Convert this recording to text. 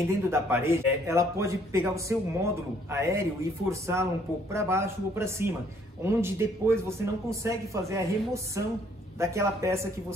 Dependendo da parede, ela pode pegar o seu módulo aéreo e forçá-lo um pouco para baixo ou para cima, onde depois você não consegue fazer a remoção daquela peça que você.